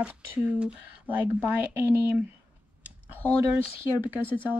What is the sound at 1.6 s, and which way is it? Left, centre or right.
Speech, right.